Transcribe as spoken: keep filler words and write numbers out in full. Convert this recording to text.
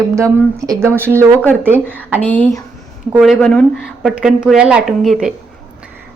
एकदम एकदम अशी लो करते आणि गोळे बनवून पटकन पुऱ्या लाटून घेते.